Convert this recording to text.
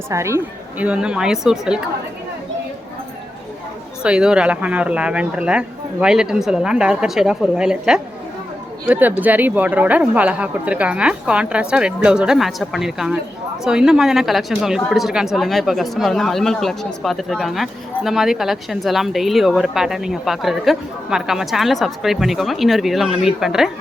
Sorry. இது வந்து Mysore silk. So இது ஒரு அழகான ஒரு லாவெண்டரில், வயலட்டுன்னு சொல்லலாம். Darker shade of ஒரு வயலட்டில் வித் ஜரி பார்டரோட ரொம்ப அழகாக கொடுத்துருக்காங்க. கான்ட்ராஸ்ட்டாக ரெட் ப்ளவுஸோட மேட்சப் பண்ணியிருக்காங்க. ஸோ இந்த மாதிரியான கலெக்ஷன்ஸ் உங்களுக்கு பிடிச்சிருக்கான்னு சொல்லுங்கள். இப்போ கஸ்டமர் வந்து மல்மல் கலெக்ஷன்ஸ் பார்த்துட்டு இருக்காங்க. இந்த மாதிரி கலெக்ஷன்ஸ் எல்லாம் டெய்லி ஒவ்வொரு பேட்டர்ன் நீங்கள் பார்க்குறதுக்கு மறக்காமல் சேனலை சப்ஸ்கிரைப் பண்ணிக்கோங்க. இன்னொரு வீடியோவில் உங்களை மீட் பண்ணுறேன்.